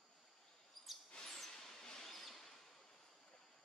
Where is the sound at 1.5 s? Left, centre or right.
Centre.